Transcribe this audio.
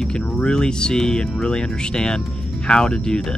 You can really see and really understand how to do this.